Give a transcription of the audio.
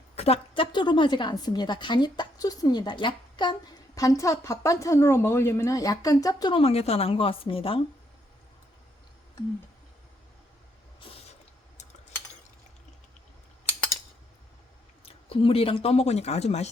그닥 짭조름하지가 않습니다. 간이 딱 좋습니다. 약간 밥 반찬으로 먹으려면 약간 짭조름한 게 더 나은 것 같습니다. 국물이랑 떠먹으니까 아주 맛있.